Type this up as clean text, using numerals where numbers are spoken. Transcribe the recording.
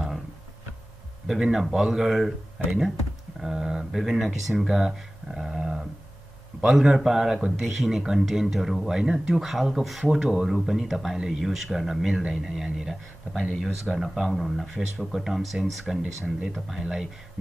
विभिन्न भल्गर हैन, विभिन्न किसिमका भल्गर पाराको देखिने कन्टेन्टहरू हैन, त्यो खालको फोटोहरू पनि तपाईले युज गर्न मिल्दैन। यहाँनिर तपाईले युज गर्न पाउनुहुन्न। फेसबुकको टर्म्स एन्ड कन्डिसनले तपाईलाई।